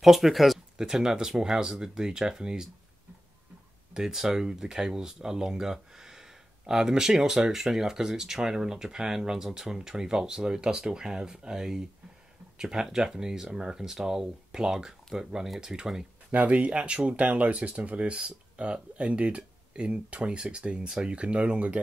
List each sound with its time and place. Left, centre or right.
0.0 s speech: centre
0.7 s speech: centre
3.9 s speech: centre
16.3 s speech: right